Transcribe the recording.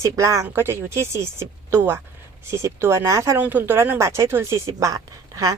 10 ล่างก็จะอยู่ที่ 40 ตัว 40 ตัวนะ ถ้าลงทุนตัวละ 1 บาทใช้ทุน 40 บาทนะคะ